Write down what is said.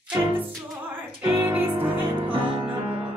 At the store, baby's coming home no more.